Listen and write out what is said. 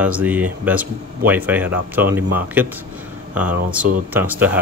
Has the best Wi-Fi adapter on the market, and also thanks to